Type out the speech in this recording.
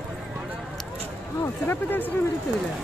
ஓ, சிறப்பு தரிசனம் இருக்குதுல்ல.